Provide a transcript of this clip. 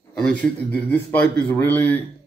I mean, this pipe is really